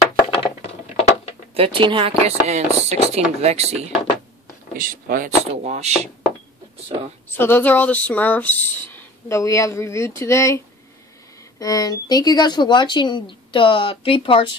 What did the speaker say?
15 Hackus and 16 Vexy. You should probably have to still wash. So those are all the Smurfs that we have reviewed today. And thank you guys for watching the three parts.